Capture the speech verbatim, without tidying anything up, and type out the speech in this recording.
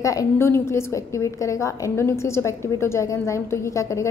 Endonuclease को activate करेगा। Endonuclease जब एक्टिवेट हो जाएगा एंजाइम तो ये क्या करेगा?